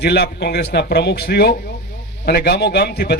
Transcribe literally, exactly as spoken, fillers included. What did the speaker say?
જિલ્લા કોંગ્રેસના પ્રમુખશ્રીઓ અને ગામો ગામથી.